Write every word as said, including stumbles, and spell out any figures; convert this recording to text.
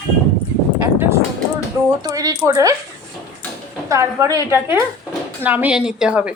একটা সুন্দর ডো তৈরি করে তারপরে এটাকে নামিয়ে নিতে হবে।